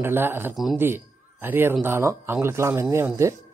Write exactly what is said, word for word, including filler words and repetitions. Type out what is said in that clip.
அதற்கு முந்தி அரியர் இருந்தாலும் அவங்களுக்கெல்லாம் வந்து வந்து.